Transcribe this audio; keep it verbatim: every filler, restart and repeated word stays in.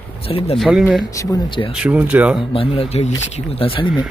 살림담배. 살림해. 십오 년째야. 십오 년째야. 어, 마누라 저 일 시키고 나 살림해.